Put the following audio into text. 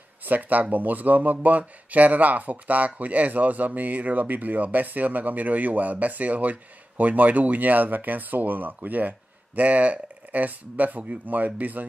Szektákban, mozgalmakban, és erre ráfogták, hogy ez az, amiről a Biblia beszél, meg amiről Joel beszél, hogy majd új nyelveken szólnak, ugye? De ezt be fogjuk majd bizonyítani.